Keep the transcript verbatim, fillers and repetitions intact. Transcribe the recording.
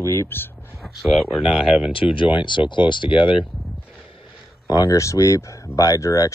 Sweeps so that we're not having two joints so close together. Longer sweep, bi-directional.